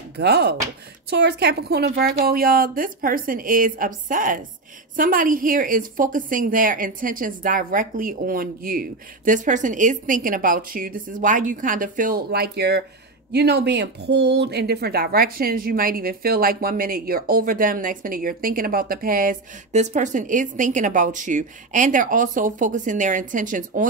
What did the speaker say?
Go. Taurus, Capricorn, Virgo, y'all, this person is obsessed. Somebody here is focusing their intentions directly on you. This person is thinking about you. This is why you kind of feel like you're, you know, being pulled in different directions. You might even feel like one minute you're over them, next minute you're thinking about the past. This person is thinking about you, and they're also focusing their intentions on